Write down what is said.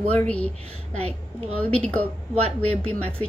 Worry like what will be my future.